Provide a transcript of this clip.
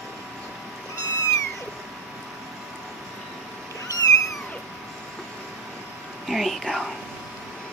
There you go.